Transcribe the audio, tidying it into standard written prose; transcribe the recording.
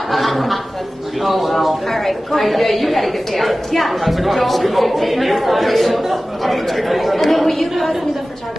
Oh, well. All right, cool. Yeah, you gotta get back. Yeah. And then will you pass me the photography?